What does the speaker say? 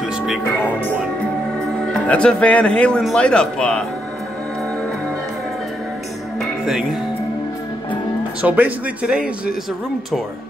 Speaker all in one. That's a Van Halen light up thing. So basically today is a room tour.